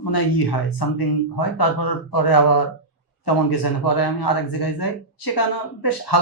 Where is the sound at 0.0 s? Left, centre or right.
Left.